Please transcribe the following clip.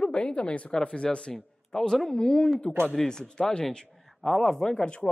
Tudo bem também se o cara fizer assim. Tá usando muito o quadríceps, tá, gente? A alavanca, a articulação.